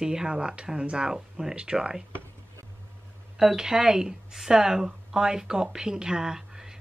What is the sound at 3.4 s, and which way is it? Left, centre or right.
Speech, centre.